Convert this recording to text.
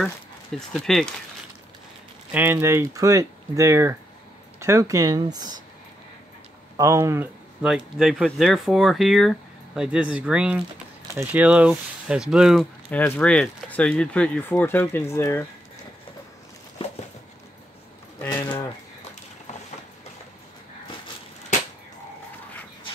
It's to pick. And they put their tokens on, like they put their four here. Like this is green, that's yellow, that's blue, and that's red. So you'd put your four tokens there. And